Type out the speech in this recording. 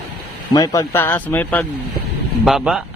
May pagtaas, may pagbaba.